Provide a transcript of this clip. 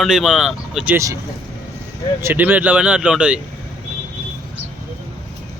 మన వచ్చేసి షెడ్ మీద ఎట్లా పడినా అట్లా ఉంటుంది.